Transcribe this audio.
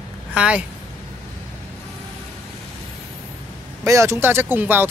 2. Bây giờ chúng ta sẽ cùng vào.